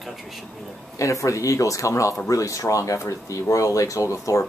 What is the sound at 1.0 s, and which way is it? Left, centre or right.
A man's voice, left.